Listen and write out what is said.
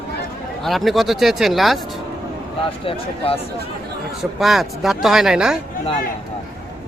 আর আপনি কত চেয়েছেন লাস্ট? লাস্টে 105। 105। দাঁত তো হয় নাই না? না না, হ্যাঁ।